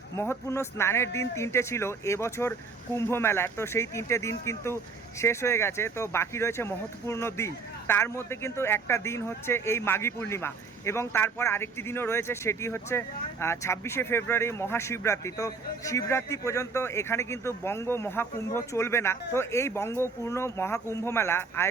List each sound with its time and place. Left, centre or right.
0.2 s speech: centre